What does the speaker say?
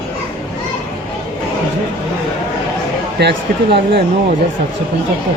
Tax किती लागला आहे? 9775.